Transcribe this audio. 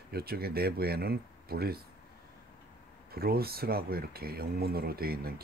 이쪽에 내부에는 브로스라고 이렇게 영문으로 되어 있는.